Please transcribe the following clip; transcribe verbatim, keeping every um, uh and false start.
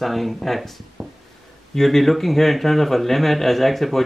sine x. You'll be looking here in terms of a limit as x approaches.